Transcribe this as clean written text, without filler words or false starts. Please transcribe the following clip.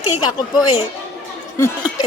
Cake ako po eh.